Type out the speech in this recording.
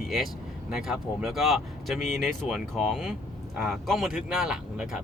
นะครับผมแล้วก็จะมีในส่วนของ กล้องบันทึกหน้าหลังนะครับ